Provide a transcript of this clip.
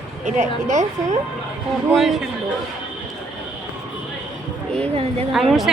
এটা এটা হচ্ছে দুই ফ্লোর। এইখানে দেখেন। আমি।